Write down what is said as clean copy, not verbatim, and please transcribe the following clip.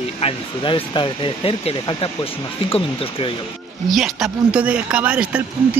A disfrutar de este atardecer que le falta pues unos 5 minutos, creo yo. Ya está a punto de acabar, está al punto.